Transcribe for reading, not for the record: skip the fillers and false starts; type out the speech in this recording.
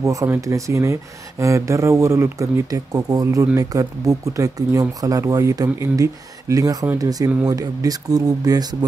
Boo xamante ne si ne dara waralut kat ñu teg ko lu nekkat bokkut ak ñoom xalaat, waaye itam indi li nga xamante ne si moo di ab discours bu bees ba.